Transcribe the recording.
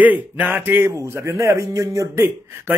N'ateebuuza byonna yabinnyonnyodde.